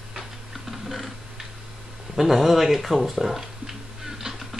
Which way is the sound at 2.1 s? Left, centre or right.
Centre.